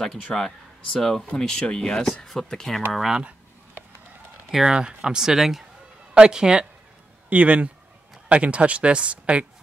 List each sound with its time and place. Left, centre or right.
0.0 s speech: centre
2.9 s speech: centre
4.5 s speech: centre
4.7 s speech: centre
6.1 s speech: centre